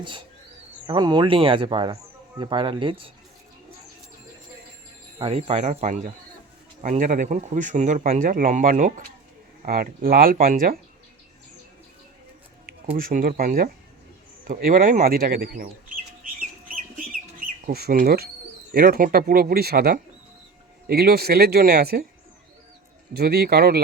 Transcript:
এখন মোল্ডিংয়ে আছে পায়রা, যে পায়রার লেজ আর এই পায়রার পাঞ্জা। পাঞ্জাটা দেখুন খুবই সুন্দর পাঞ্জা, লম্বা নোখ আর লাল পাঞ্জা, খুবই সুন্দর পাঞ্জা। তো এবার আমি মাদিটাকে দেখে নেব। খুব সুন্দর, এরও ঠোঁটটা পুরোপুরি সাদা। এগুলো সেলের জন্যে আছে, যদি কারোর।